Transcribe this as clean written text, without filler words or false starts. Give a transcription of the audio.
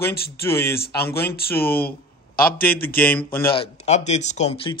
Going to do is I'm going to update the game. When the update's complete,